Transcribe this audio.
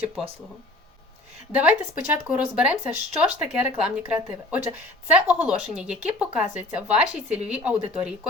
Чи послугу. Давайте спочатку розберемося, що ж таке рекламні креативи. Отже, це оголошення, які показуються вашій цільовій аудиторії.